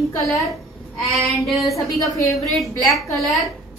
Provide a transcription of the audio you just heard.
Colour and सभी का favourite black colour.